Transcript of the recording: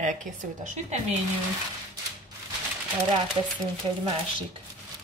Elkészült a süteményünk, ráteszünk egy másik.